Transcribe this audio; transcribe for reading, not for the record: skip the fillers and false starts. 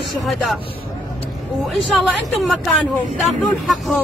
الشهداء، وان شاء الله أنتم مكانهم تاخذون حقهم.